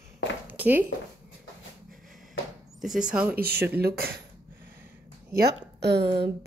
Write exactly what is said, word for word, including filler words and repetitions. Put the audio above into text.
Okay, this is how it should look. Yep, uh,